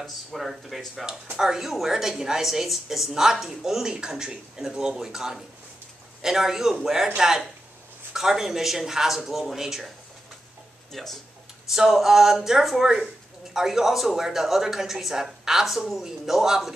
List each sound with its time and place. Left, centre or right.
0.0 s speech: centre
10.9 s speech: centre
11.6 s speech: centre